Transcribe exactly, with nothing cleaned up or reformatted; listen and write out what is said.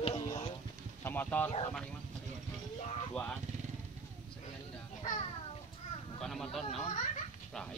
Samotor kamari mah. Duaan. Bukan motor naon? Lain.